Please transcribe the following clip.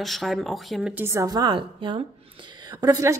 Schreiben, auch hier mit dieser Wahl, ja. Oder vielleicht